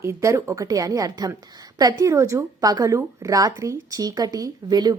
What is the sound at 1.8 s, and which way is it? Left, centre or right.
A woman's voice, right.